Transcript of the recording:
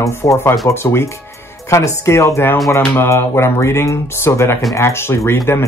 4 or 5 books a week. Kind of scale down what I'm reading so that I can actually read them.